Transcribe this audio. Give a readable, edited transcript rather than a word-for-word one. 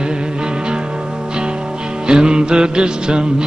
In the distance.